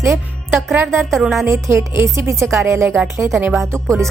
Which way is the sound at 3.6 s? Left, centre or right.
Right.